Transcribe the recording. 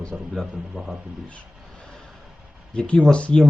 Заробляти набагато більше. Які у вас є